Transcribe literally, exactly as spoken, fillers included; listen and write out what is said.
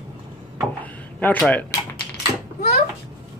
Now try it.